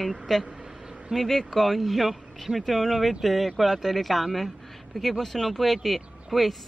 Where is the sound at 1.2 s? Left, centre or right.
Centre.